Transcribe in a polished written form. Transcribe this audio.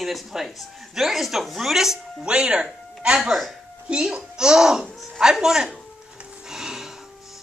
This place. There is the rudest waiter ever. I want to.